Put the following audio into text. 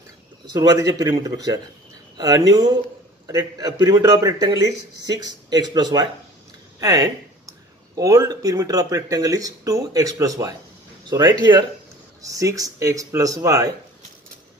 सुरुवातीच्या पिरिमीटरपेक्षा. New perimeter of rectangle is 6x plus y and old perimeter of rectangle is 2x plus y. So write here 6x plus y.